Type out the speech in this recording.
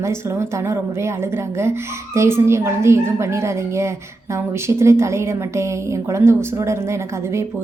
மாதிரி சொல்லவும் தனம் ரொம்பவே அழுகுறாங்க. தயவு செஞ்சு என் குழந்தைய எதுவும் பண்ணிடாதீங்க, நான் உங்கள் விஷயத்துல தலையிட மாட்டேன், என் குழந்தை உசுரோடு இருந்தால் எனக்கு அதுவே போதும்.